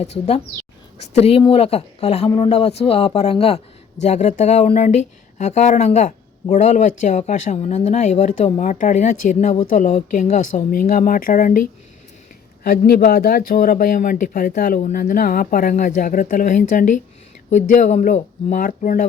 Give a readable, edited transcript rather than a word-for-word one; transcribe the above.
చూద్దాం. స్త్రీ మూలక కలహములు ఉండవచ్చు. ఆ పరంగా జాగ్రత్తగా ఉండండి. అకారణంగా గొడవలు వచ్చే అవకాశం ఉన్నందున ఎవరితో మాట్లాడినా చిరునవ్వుతో లౌక్యంగా సౌమ్యంగా మాట్లాడండి. అగ్నిబాధ, చోరభయం వంటి ఫలితాలు ఉన్నందున ఆ పరంగా జాగ్రత్తలు వహించండి. ఉద్యోగంలో మార్పులు.